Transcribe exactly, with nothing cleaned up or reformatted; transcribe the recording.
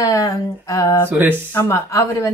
சுரேஷ். ஆமா, அவர்.